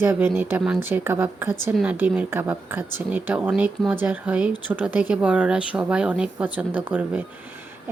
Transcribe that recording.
যাবেন এটা মাংসের কাবাব খাচ্ছেন না ডিমের কাবাব খাচ্ছেন। এটা অনেক মজার হয়, ছোট থেকে বড়রা সবাই অনেক পছন্দ করবে।